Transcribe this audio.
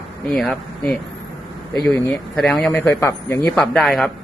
นี่ครับ นี่ จะอยู่อย่างนี้ แสดงว่ายังไม่เคยปรับ อย่างนี้ปรับได้ครับ